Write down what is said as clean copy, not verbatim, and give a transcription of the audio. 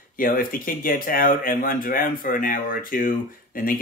You know, if the kid gets out and runs around for an hour or two and then